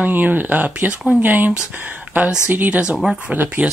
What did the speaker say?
You PS1 games, CD doesn't work for the PS.